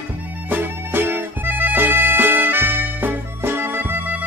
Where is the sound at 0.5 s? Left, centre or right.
Right.